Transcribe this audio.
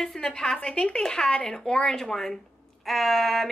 This in the past, I think they had an orange one.